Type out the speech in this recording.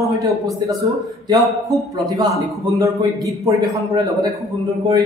সৈতে উপস্থিত আছো। তেওঁ খুব প্ৰতিভাশালী, খুব সুন্দৰকৈ গীত পৰিৱেশন কৰে, লগতে খুব সুন্দৰকৈ।